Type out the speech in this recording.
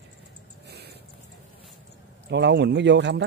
Lâu lâu mình mới vô thăm đất.